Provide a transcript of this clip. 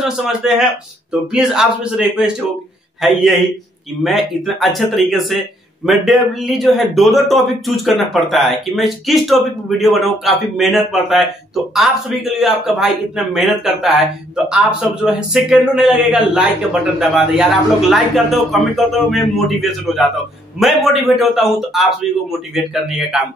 समझते हैं। तो प्लीज आप सभी से रिक्वेस्ट है यही कि मैं इतना अच्छे तरीके से मैं डेली जो है दो दो टॉपिक चूज करना पड़ता है कि मैं किस टॉपिक पर वीडियो बनाऊं, काफी मेहनत पड़ता है। तो आप सभी के लिए आपका भाई इतना मेहनत करता है, तो आप सब जो है सेकेंडों नहीं लगेगा लाइक के बटन दबा दे यार। आप लोग लाइक करते हो, कमेंट करते हो, मैं मोटिवेशन हो जाता हूँ, मैं मोटिवेट होता हूँ तो आप सभी को मोटिवेट करने का काम।